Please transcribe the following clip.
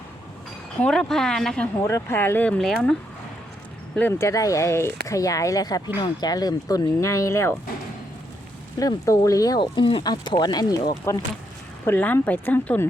โหระพานะคะ โหระพาเริ่มแล้วเนาะ เริ่มจะได้ไอ้ขยายแล้วค่ะ พี่น้องจ๋าเริ่มต้นใหญ่แล้ว เริ่มโตแล้วเอาถอนอันนี้ออกก่อนค่ะ ผลล่ามไปตั้งต้น